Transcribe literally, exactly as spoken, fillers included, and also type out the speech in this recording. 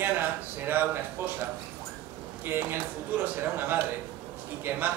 Mañana será una esposa, que en el futuro será una madre y que más